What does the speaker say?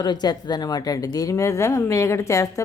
వచ్చేస్తుంది అనమాట అండి. దీని మీద మీగడ చేస్తే.